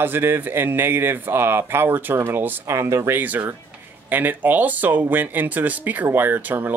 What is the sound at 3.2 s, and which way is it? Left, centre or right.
Speech, right.